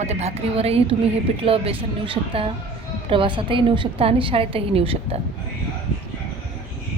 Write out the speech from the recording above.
ते भाकरीवरही तुम्ही हे पिठलं बेसन नेऊ शकता, प्रवासातही नेऊ शकता आणि शाळेतही नेऊ शकता.